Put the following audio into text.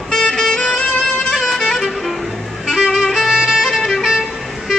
(no speech)